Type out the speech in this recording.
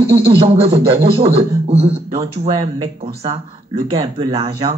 Il jongle ces dernières choses. Donc tu vois un mec comme ça, le gars a un peu l'argent.